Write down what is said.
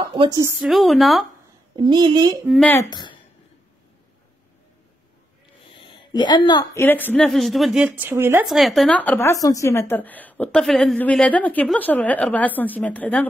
94 مليمتر، لأن الا كتبنا في الجدول ديال التحويلات غيعطينا 4 سنتيمتر، والطفل عند الولادة ما كيبلغش 4 سنتيمتر. إذا.